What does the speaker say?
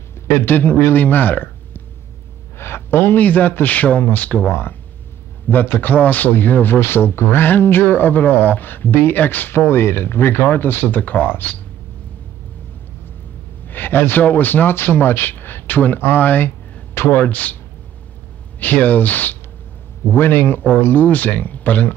It didn't really matter. Only that the show must go on, that the colossal universal grandeur of it all be exfoliated, regardless of the cost. And so it was not so much to an eye towards his winning or losing, but an